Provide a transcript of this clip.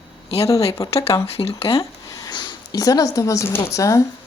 Ja tutaj poczekam chwilkę i zaraz do Was wrócę.